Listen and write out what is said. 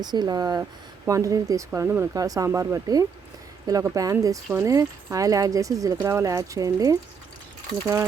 ఇలా క్వాంటిటీ తీసుకోవాలండి మనకు సాంబార్ బట్టి. ఇలా ఒక ప్యాన్ తీసుకొని ఆయిల్ యాడ్ చేసి జీలకర్ర ఆవాలు యాడ్ చేయండి. జీలకర్ర.